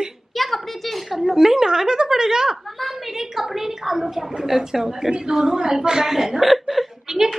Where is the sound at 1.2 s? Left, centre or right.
Centre.